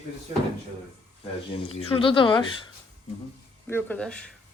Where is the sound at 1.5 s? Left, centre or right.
Centre.